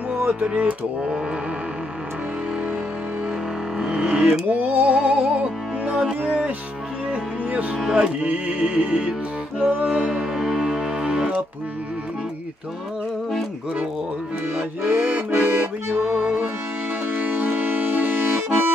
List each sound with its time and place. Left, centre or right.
0.5 s music: right
3.7 s music: centre
7.9 s music: right
9.6 s music: right
9.8 s music: right
10.3 s music: centre
14.9 s accordion: right
16.0 s music: right
17.3 s accordion: right